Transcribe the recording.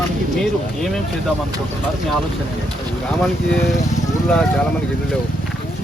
మీరు ఏమేం చేద్దాం అనుకుంటున్నారు? మీ ఆలోచన ఏంటి? గ్రామానికి ఊర్లో చాలా మందికి ఇల్లు లేవు.